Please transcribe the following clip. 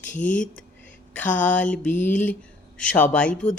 ক্ষেত, খাল, বিল সবাই বোধ।